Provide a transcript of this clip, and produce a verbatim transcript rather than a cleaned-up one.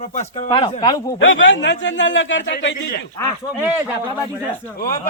પાડો કાળું ભૂ. એ ભાઈ, નજર ના લગાડતા કહી દેજો. હા, એ જાફરાબાદી છે. ઓ.